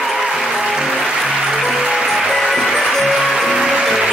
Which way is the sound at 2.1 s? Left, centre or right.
Centre.